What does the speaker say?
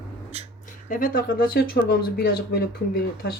Evet arkadaşlar, çorbamızı birazcık böyle pul biber taş.